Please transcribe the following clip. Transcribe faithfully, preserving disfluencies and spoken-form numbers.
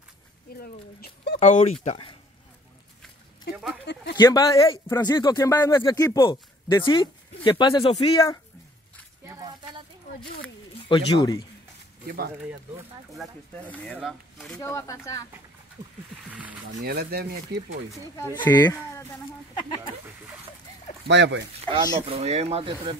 Y luego yo. Ahorita. ¿Quién va? ¿Quién va? Ey, Francisco, ¿quién va de nuestro equipo? Decí que pase Sofía. O Yuri. O Yuri. ¿Quién va? Daniela. Yo voy a pasar. Daniela es de mi equipo. Sí. Sí. Vaya pues. Ah, no, pero hay más de tres.